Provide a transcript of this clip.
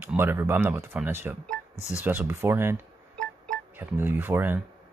Whatever, but I'm not about to farm that shit up. This is special beforehand. Captain Lily beforehand.